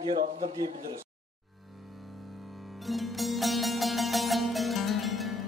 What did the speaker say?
Diğer adıdır diyebiliriz.